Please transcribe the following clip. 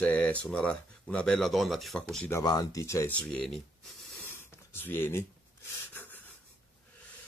Cioè, una bella donna ti fa così davanti, cioè, svieni. Svieni.